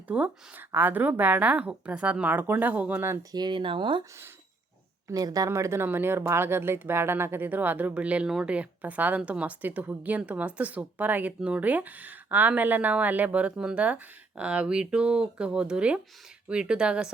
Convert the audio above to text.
ಆದರೂ ಬೇಡ, ಪ್ರಸಾದ ಮಾಡಿಕೊಂಡೇ ಹೋಗೋಣ ಅಂತ ಹೇಳಿ ನಾವು ನಿರ್ಧಾರ ಮಾಡಿದ್ದು. ನಮ್ಮ ಮನೆಯವ್ರು ಭಾಳ ಗದ್ದಲೈತೆ, ಬ್ಯಾಡ ಅನ್ನಕತ್ತಿದ್ರು. ಆದರೂ ಬಿಡಲಿಲ್ಲ ನೋಡಿರಿ. ಪ್ರಸಾದ ಅಂತೂ ಮಸ್ತಿತ್ತು, ಹುಗ್ಗಿ ಅಂತೂ ಮಸ್ತ್ ಸೂಪರಾಗಿತ್ತು ನೋಡಿರಿ. ಆಮೇಲೆ ನಾವು ಅಲ್ಲೇ ಬರೋತ್ ಮುಂದೆ ವಿಟೂಕ್ಕೆ ಹೋದ್ವು ರೀ. ವಿಟುದಾಗ.